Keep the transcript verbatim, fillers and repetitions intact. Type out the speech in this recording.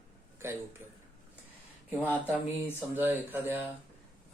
काही उपयोग नाही. किंवा आता मी समजा एखाद्या.